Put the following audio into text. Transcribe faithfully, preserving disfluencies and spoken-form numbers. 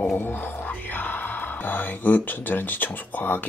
오우, 야, 야, 이거 전자레인지 청소 과하게.